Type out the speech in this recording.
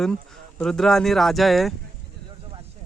रुद्र आणि राजा आहे.